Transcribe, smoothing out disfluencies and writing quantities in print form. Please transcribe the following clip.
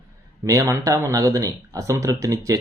మేమంటాము నగదుని అసంతృప్తినిచ్చే.